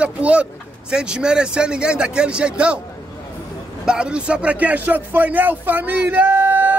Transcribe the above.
Pro outro, sem desmerecer ninguém, daquele jeitão. Barulho só pra quem achou que foi Nel, família!